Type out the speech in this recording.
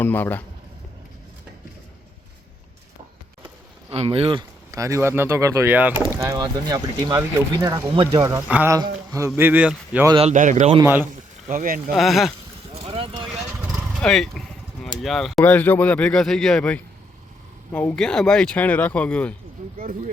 આપણા. હા મયુર, તારી વાત નતો કરતો યાર. કાંઈ વાંધો નહીં, આપણી ટીમ આવી ગઈ, ઊભી ના રાખો, ઉમ જ જવાનો. હાલ હાલ, બે બે જવા દે, હાલ ડાયરેક્ટ ગ્રાઉન્ડમાં હાલ. હવે. યાર ગાઈસ, જો બધા ભેગા થઈ ગયા ભાઈ. હું ક્યાં બાઈક છાણે રાખવા ગયો?